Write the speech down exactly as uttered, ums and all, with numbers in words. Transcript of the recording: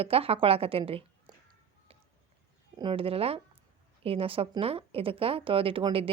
ಅದಕ್ಕೆ ಹಾಕೊಳಕತ್ತೇನೆ ರೀ. ನೋಡಿದ್ರಲ್ಲ, ಇದನ್ನ ಸೊಪ್ಪನ್ನ ಇದಕ್ಕೆ ತೊಳೆದಿಟ್ಕೊಂಡಿದ್ದೆ.